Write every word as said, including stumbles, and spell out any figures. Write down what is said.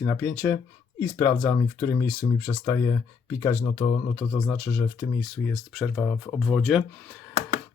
Napięcie i sprawdzam, w którym miejscu mi przestaje pikać, no to, no to to znaczy, że w tym miejscu jest przerwa w obwodzie.